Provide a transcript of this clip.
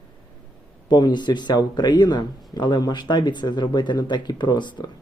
Повністю вся Україна, але в масштабі це зробити не так і просто.